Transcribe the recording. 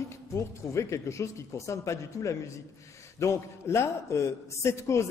Pour trouver quelque chose qui ne concerne pas du tout la musique. Donc là, cette cause